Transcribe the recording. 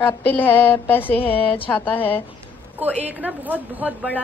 Apple है, पैसे है, छाता है। को एक ना बहुत बहुत बड़ा।